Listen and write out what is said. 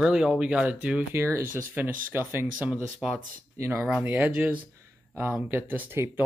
Really all we got to do here is just finish scuffing some of the spots, you know, around the edges, get this taped